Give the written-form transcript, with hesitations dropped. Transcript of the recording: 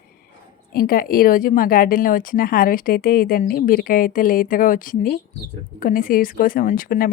ఇంకా ఈరోజు మా గార్డెన్లో వచ్చిన హార్వెస్ట్ అయితే ఇదండి. బీరకాయ అయితే లేతగా వచ్చింది. కొన్ని సీడ్స్ కోసం ఉంచుకున్న.